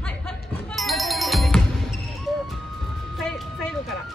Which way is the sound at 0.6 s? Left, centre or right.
Centre.